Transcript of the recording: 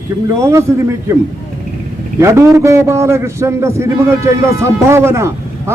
ലോക സിനിമയ്ക്കും അടൂർ ഗോപാലകൃഷ്ണന്റെ സിനിമകൾ ചെയ്ത സംഭാവന.